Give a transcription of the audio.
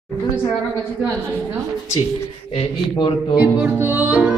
Entonces agarra un cachito antes, ¿no? Sí, y por todo. Y por todo.